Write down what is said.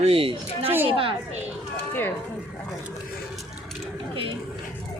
Three. 90 baht. Here. Okay.